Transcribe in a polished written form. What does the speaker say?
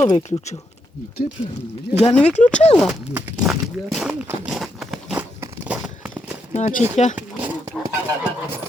Виключив? Ну, ти певно, Я не виключала. Я теж. Значить, я.